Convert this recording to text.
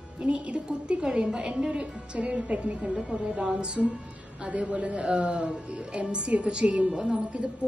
ഇനി ഇത് കുത്തി കഴിയുമ്പോൾ എന്റെ ഒരു ചെറിയൊരു ടെക്നിക്ക് ഉണ്ട്. കുറേ ഡാൻസും അതേപോലെ MC ഒക്കെ ചെയ്യുമ്പോൾ നമുക്കിത്.